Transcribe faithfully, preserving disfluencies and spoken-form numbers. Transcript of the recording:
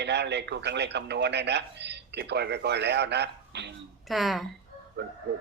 นะเลขถูกทั้งเลขคำนวณนะนะที่ปล่อยไปก่อนแล้วนะอืม ค่ะ